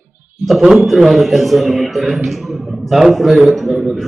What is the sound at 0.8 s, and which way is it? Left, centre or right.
A man's voice, centre.